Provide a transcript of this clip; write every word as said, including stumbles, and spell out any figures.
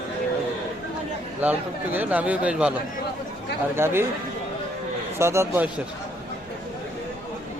লাল টুকটুকে, নাভিও বেশ ভালো। আর গাভি ছদাত বয়সের।